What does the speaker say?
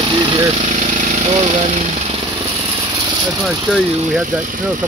Here, mower running. I just want to show you, we had that snow a couple.